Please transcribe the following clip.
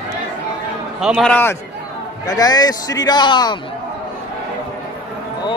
हाँ महाराज, जय श्री राम।